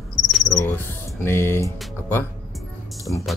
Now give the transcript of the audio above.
Terus ini apa? Tempat.